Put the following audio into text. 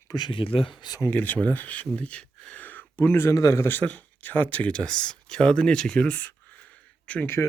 Bu şekilde son gelişmeler. Şimdilik bunun üzerine de arkadaşlar kağıt çekeceğiz. Kağıdı niye çekiyoruz? Çünkü